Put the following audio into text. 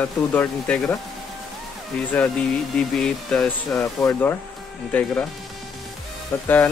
Two-door Integra. This is a DB8 4-door Integra. But